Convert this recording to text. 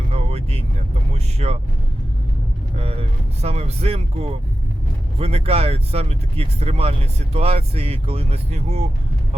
Водіння, тому що саме взимку виникають самі такі екстремальні ситуації, коли на снігу.